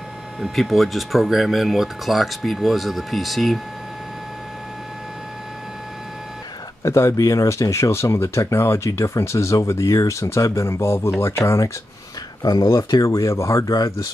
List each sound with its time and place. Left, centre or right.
0.4 s speech: centre
6.8 s speech: left
12.4 s speech: left